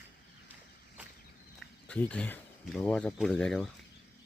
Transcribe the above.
ठीक आहे, बघू आता पुढे गेल्यावर.